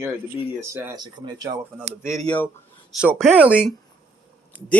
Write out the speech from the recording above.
Here, the Media Assassin, coming at y'all with another video. So apparently,